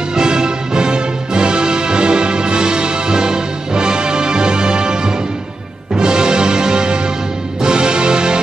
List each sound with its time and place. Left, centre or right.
0.1 s music: right